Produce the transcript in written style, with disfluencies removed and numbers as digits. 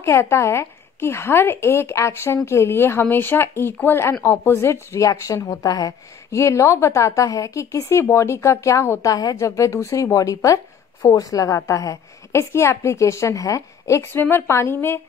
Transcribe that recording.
कहता है कि हर एक एक्शन के लिए हमेशा equal and opposite reaction होता है। ये लॉ बताता है कि किसी बॉडी का क्या होता है जब वह दूसरी बॉडी पर फोर्स लगाता है। इसकी एप्लीकेशन है, एक स्विमर पानी में।